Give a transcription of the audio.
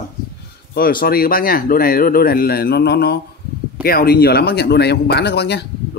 Thôi sorry các bác nha, đôi này là nó keo đi nhiều lắm bác nhá, đôi này em không bán nữa các bác nhá.